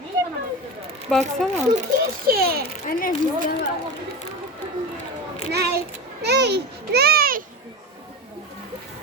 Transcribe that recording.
Baksana. Çok iyi. Anne bizde var. Ne? Ne? Ne?